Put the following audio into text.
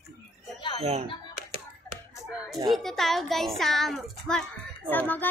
Yan. Dito tayo guys sa